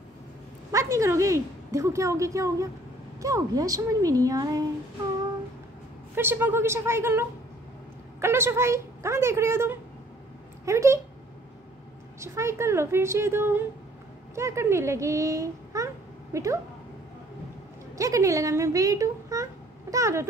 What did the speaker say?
बात नहीं करोगे? देखो क्या हो गया, क्या हो गया, क्या हो गया, समझ में नहीं आ रहा है। हाँ, फिर से पंखों की सफाई कर लो, कर लो सफाई। कहाँ देख रहे हो तुम? है बेटी, सफाई कर लो फिर से। तुम क्या करने लगे? हाँ बेटू, क्या करने लगा मैं बेटू? हाँ बता दो।